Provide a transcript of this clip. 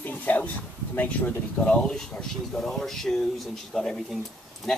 Feet out to make sure that he's got all his, or she's got all her shoes and she's got everything.